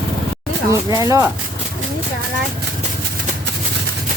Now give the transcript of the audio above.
หยิบเลยลูก นี่จะอะไร